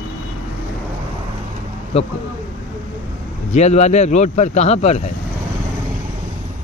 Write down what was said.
तो जेल वाले रोड पर कहाँ पर है?